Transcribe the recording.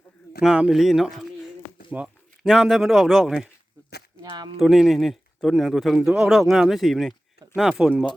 งามอีหลีเนาะ บ่ยามได้มันออกดอกนี่ ยาม ตัวนี้นี่นี่ต้นอย่างตัวเทิงตัวออกดอกงามได้สีมันนี่หน้าฝนบ่